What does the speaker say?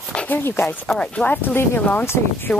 Here, you guys. All right, do I have to leave you alone so you chew?